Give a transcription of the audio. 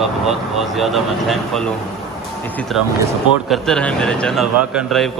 बहुत बहुत ज़्यादा मैं थैंकफुल हूँ। इसी तरह मुझे सपोर्ट करते रहें मेरे channel walk and drive को।